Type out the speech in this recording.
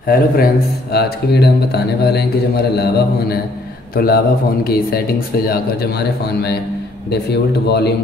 Hello friends, आज की video हम बताने वाले हैं कि जो हमारा लावा फ़ोन है तो लावा फ़ोन की सेटिंग्स पे जाकर जो हमारे फ़ोन में डिफ़ॉल्ट वॉल्यूम।